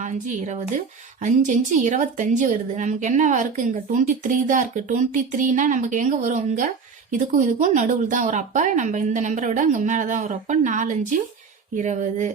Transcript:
5 20, 5 5 25 வருது. நமக்கு என்னவா இருக்கு? இங்கே 23 தான் இருக்கு. 23னா நமக்கு எங்கே வரும்? இங்கே இதுக்கும் இதுக்கும் நடுவில் தான் வரும். அப்போ நம்ம இந்த நம்பரை விட இங்கே மேலே தான் வரும். அப்போ 4 5 20.